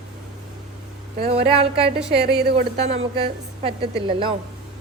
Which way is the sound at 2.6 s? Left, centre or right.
Right.